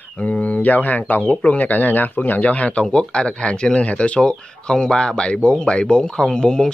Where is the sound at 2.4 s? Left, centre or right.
Left.